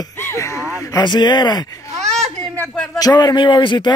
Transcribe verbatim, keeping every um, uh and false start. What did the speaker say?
Así era. Ah, sí, me acuerdo. Chover me iba a visitar.